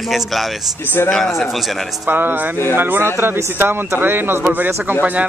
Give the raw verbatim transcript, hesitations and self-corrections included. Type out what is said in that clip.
Ejes claves que van a hacer funcionar esto. Para en alguna otra visita a Monterrey nos volverías a acompañar.